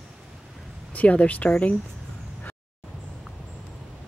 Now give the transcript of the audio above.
See how they're starting?